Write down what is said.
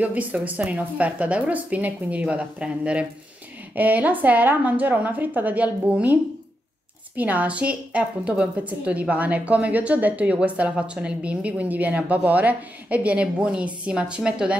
Ho visto che sono in offerta da Eurospin e quindi li vado a prendere. E la sera mangerò una frittata di albumi, spinaci e appunto poi un pezzetto di pane. Come vi ho già detto, io questa la faccio nel Bimbi, quindi viene a vapore e viene buonissima. Ci metto